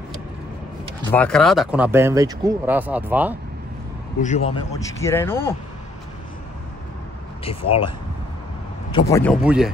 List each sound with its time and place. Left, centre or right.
1.1 s speech: centre
4.2 s a man's voice: centre
7.4 s a man's voice: centre
9.1 s speech: centre